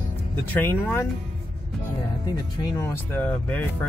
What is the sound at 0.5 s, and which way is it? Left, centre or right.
Speech, centre.